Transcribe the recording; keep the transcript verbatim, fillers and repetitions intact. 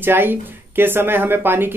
सिंचाई के समय हमें पानी की।